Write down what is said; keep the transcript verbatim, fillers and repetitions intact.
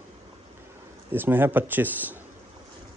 इसमें है पच्चीस।